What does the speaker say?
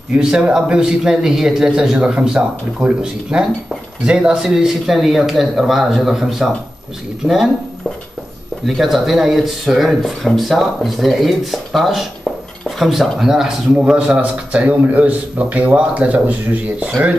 يساوي AB أس 2 اللي هي 3 جذر 5 الكل أس 2 زائد AC أس 2 اللي هي 3 4 جذر 5 أس 2 اللي كتعطينا هي 9 في 5 زائد 16 في 5. هنا راه حسبت مباشرة، سقطت عليهم الأس بالقوى، 3 أس 2 هي 9.